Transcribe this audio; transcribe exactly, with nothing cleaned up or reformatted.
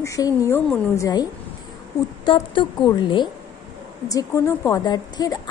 সেই নিয়ম অনুযায়ী উত্তপ্ত করলে যে কোনো পদার্থের।